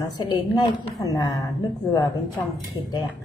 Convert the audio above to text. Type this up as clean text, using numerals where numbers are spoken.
Nó sẽ đến ngay cái phần nước dừa bên trong thịt đây ạ.